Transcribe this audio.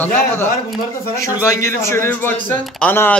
Ya bari bunları da falan Şuradan gelip şöyle bir baksan. Ana.